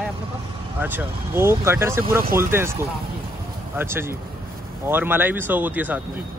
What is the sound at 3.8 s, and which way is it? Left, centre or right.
Speech, centre.